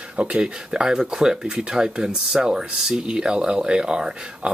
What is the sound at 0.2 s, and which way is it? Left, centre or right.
Speech, right.